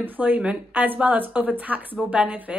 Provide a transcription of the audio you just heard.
Employment, as well as other taxable benefits.